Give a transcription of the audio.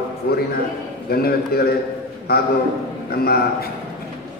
ಊರಿನ ಗಣ್ಯ ವ್ಯಕ್ತಿಗಳೇ ಹಾಗೂ ನಮ್ಮ.